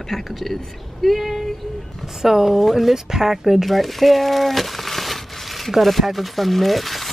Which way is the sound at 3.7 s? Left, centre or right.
Centre.